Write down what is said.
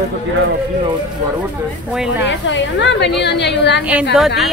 Huela. Eso, ellos no han venido ni a ayudar ni a En 2 días.